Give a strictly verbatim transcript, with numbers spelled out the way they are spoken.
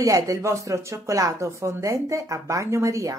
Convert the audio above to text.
Togliete il vostro cioccolato fondente a bagnomaria.